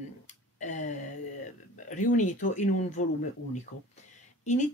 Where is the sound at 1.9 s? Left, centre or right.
Left.